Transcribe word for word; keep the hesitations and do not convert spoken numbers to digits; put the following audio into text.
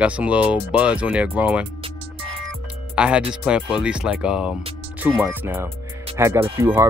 Got some little buds on there growing. I had this plant for at least like um two months now. I got a few harvests.